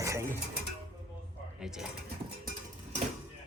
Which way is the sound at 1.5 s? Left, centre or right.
Centre.